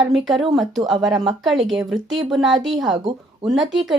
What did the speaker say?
ಕಾರ್ಮಿಕರು ಮತ್ತು ಅವರ ಮಕ್ಕಳಿಗೆ ವೃತ್ತಿ ಬುನಾದಿ ಹಾಗೂ ಉನ್ನತೀಕರಿಸುವ.